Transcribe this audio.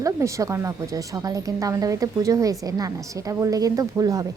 বিশ্বকর্মা পুজো। সকালে কিন্তু আমাদের বাড়িতে পুজো হয়েছে, না না সেটা বললে কিন্তু ভুল হবে।